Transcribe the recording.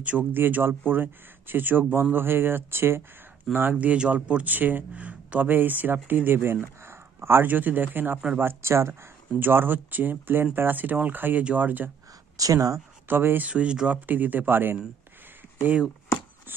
চোখ দিয়ে জল পড়ছে, চোখ বন্ধ হয়ে যাচ্ছে, নাক দিয়ে জল পড়ছে, তবে এই সিরাপটি দেবেন। আর যদি দেখেন আপনার বাচ্চার জ্বর হচ্ছে, প্লেন প্যারাসিটামল খাইয়ে জ্বর যাচ্ছে না, তবে এই সুইচ ড্রপটি দিতে পারেন। এই।